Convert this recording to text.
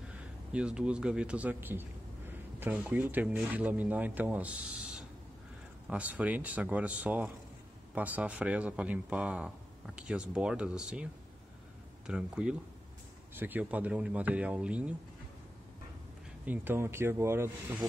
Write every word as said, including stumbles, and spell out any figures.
E as duas gavetas aqui. Tranquilo, terminei de laminar então as, as frentes. Agora é só passar a fresa para limpar aqui as bordas assim, ó. Tranquilo. Esse aqui é o padrão de material linho. Então aqui agora eu vou